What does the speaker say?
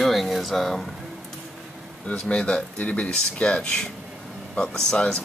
Doing is I just made that itty bitty sketch about the size of